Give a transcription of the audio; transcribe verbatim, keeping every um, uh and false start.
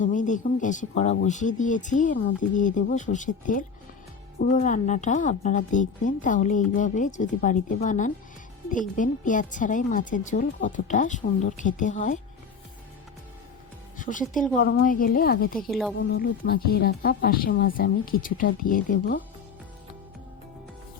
প্রথমেই দেখুন গ্যাসে কড়া বসিয়ে দিয়েছি, এর মধ্যে দিয়ে দেবো সর্ষের তেল। পুরো রান্নাটা আপনারা দেখবেন, তাহলে এইভাবে যদি বাড়িতে বানান দেখবেন পেঁয়াজ ছাড়াই মাছের ঝোল কতটা সুন্দর খেতে হয়। সর্ষের তেল গরম হয়ে গেলে আগে থেকে লবণ হলুদ মাখিয়ে রাখা পার্শে মাছ আমি কিছুটা দিয়ে দেব।